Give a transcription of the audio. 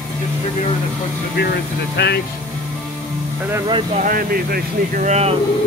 Distributor that puts the beer into the tanks. And then right behind me, as I sneak around,